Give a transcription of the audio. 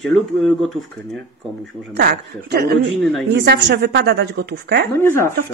Lub gotówkę, nie? Komuś możemy dać też. Na urodziny, na Nie zawsze wypada dać gotówkę. No nie zawsze. To